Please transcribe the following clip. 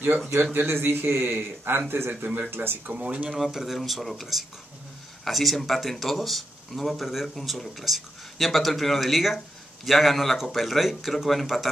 Yo les dije antes del primer clásico, Mourinho no va a perder un solo clásico. Así se empaten todos, no va a perder un solo clásico. Ya empató el primero de Liga, ya ganó la Copa del Rey, creo que van a empatar.